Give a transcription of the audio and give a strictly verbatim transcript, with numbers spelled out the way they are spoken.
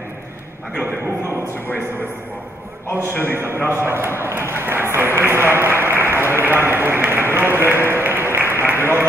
Nagrodę główną otrzymuje sołectwo Olszyn i zapraszam sołtysa na odebranie głównej nagrody. Nagroda.